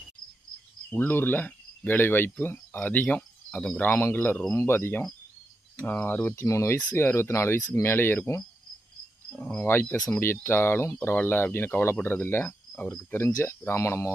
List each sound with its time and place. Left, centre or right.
0.9 s speech: left
6.4 s speech: left
9.3 s speech: centre
9.6 s speech: left